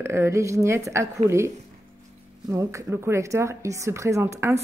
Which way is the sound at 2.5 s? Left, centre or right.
Right.